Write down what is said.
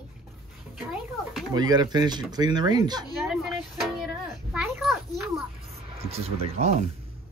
Well, you got to finish cleaning the range. You got to finish cleaning it up. Why do you call it earmuffs? It's just what they call them.